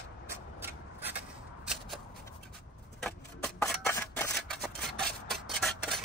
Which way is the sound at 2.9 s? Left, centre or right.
Centre.